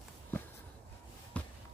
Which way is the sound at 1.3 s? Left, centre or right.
Centre.